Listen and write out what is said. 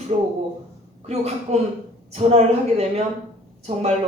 불어오고 그리고 가끔 전화를 하게 되면 정말로.